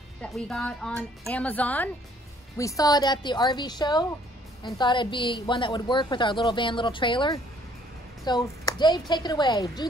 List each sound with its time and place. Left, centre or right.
0.2 s a woman's voice: centre